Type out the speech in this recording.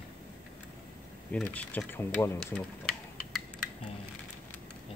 얘네 진짜 견고하네요, 생각보다. 네.